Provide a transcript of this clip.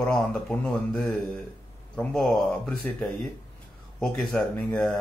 அப்புறம் அந்த பொண்ணு வந்து ரொம்ப அப்ரிசியேட் ஆகி, ஓகே சார், நீங்கள்